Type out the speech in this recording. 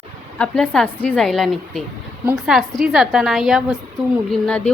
आपल्या सासरी जायला निघते. मग सासरी जाताना या वस्तू मुलींना देऊ.